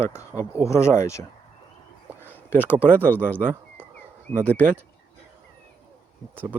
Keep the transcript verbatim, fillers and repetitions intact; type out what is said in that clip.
Так, об- угрожаюче. Пешка вперед аж даш, да? На D п'ять? Це буде.